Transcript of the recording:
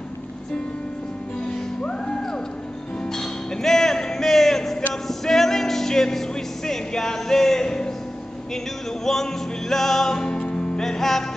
And in the midst of sailing ships, we sink our lips into the ones we love that have.